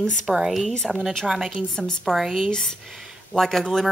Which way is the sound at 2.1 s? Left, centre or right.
Centre.